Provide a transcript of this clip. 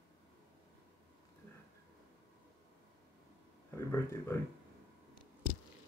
Happy birthday, buddy.